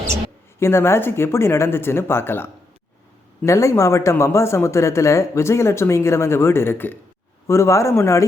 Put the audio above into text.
இந்த மேஜிக் எப்படி நடந்துச்சுன்னு பார்க்கலாம். நெல்லை மாவட்டம் அம்பாசமுத்திரத்தில் விஜயலட்சுமிங்கிறவங்க வீடு இருக்கு. ஒரு வாரம் முன்னாடி